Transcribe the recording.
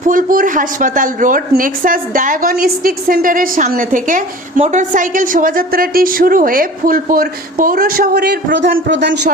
ফুলপুর হাসপাতাল road Nexus diagnostic সেন্টারের সামনে থেকে মোটরসাইকেল শোভাযাত্রাটি শুরু হয়ে ফুলপুর পৌর শহরের প্রধান প্রধান।